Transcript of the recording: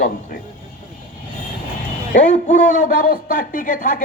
যন্ত্রে। এই পুরনো ব্যবস্থা টিকে থাকে।